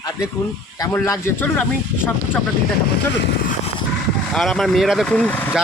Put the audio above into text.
আর দেখুন কেমন লাগছে। চলুন আমি সব কিছু আপনাদের দেখাবো, চলুন। আর আমার মেয়েরা দেখুন।